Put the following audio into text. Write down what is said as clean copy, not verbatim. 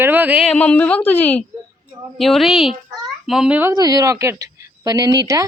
बघ, ए मम्मी बघ तुझी, युरी मम्मी बघ तुझी रॉकेट. पण हे नीट हा.